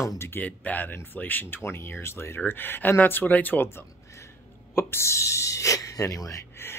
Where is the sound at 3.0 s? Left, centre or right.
Left.